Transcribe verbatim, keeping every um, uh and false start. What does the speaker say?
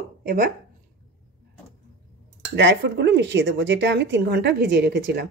এবার ড্রাই ফ্রুটগুলো মিশিয়ে দেবো, যেটা আমি তিন ঘন্টা ভিজিয়ে রেখেছিলাম।